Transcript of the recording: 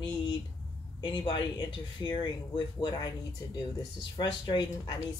Need anybody interfering with what I need to do. This is frustrating. I need